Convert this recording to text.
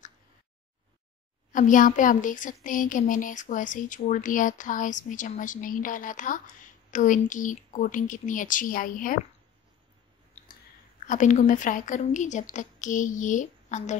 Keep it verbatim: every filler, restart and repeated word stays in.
अब यहाँ पे आप देख सकते हैं कि मैंने इसको ऐसे ही छोड़ दिया था, इसमें चम्मच नहीं डाला था, तो इनकी कोटिंग कितनी अच्छी आई है। अब इनको मैं फ्राई करूँगी जब तक कि ये अंदर।